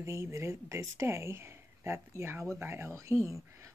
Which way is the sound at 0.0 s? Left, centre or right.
Right.